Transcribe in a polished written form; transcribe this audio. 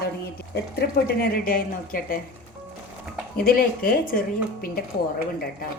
തുടങ്ങിയിട്ട് എത്ര പെട്ടെന്ന് റെഡിയായി നോക്കിയാട്ടെ. ഇതിലേക്ക് ചെറിയ ഉപ്പിന്റെ കുറവുണ്ട് കേട്ടോ.